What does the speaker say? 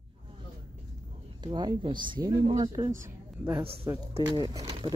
Do I even see any markers? That's the thick, but